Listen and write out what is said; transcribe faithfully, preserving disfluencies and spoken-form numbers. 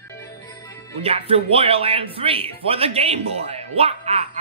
We got through Wario Land three for the Game Boy. Wah!